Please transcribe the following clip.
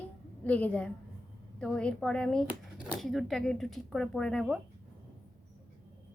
লেগে যায়। তো এরপরে আমি সিঁদুরটাকে একটু ঠিক করে পরে নেব।